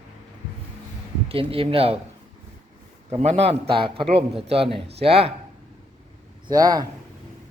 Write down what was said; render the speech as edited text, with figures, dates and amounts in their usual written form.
กินอิ่มแล้ว ก็มานอนตากพัดลมซะจ้อนี่เสือ เสือ